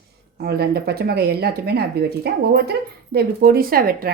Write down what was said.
அவ்வளோதான். இந்த பச்சை மிளகாய் எல்லாத்தையுமே நான் அப்படி வெட்டிட்டேன். ஒவ்வொருத்தரும் இந்த இப்படி பொடிசாக வெட்டுறாங்க.